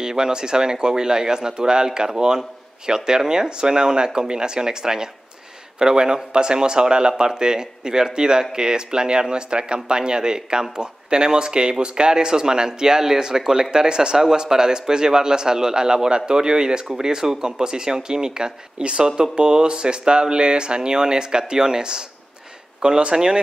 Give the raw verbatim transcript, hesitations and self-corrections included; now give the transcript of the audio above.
Y bueno, si saben, en Coahuila hay gas natural, carbón, geotermia. Suena una combinación extraña. Pero bueno, pasemos ahora a la parte divertida, que es planear nuestra campaña de campo. Tenemos que buscar esos manantiales, recolectar esas aguas para después llevarlas al, al laboratorio y descubrir su composición química. Isótopos estables, aniones, cationes. Con los aniones